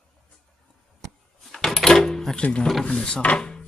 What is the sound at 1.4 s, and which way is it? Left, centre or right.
Drawer open or close, centre.